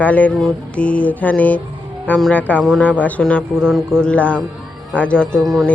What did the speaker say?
কালের মূর্তি। এখানে আমরা কামনা বাসনা পূরণ করলাম, আর যত মনে।